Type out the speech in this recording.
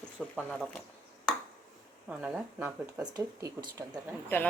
சுறுசுறுப்பாக நடக்கும். அதனால் நான் போய்ட்டு ஃபஸ்ட்டு டீ குடிச்சிட்டு வந்துடுறேன். முட்டைலாம்.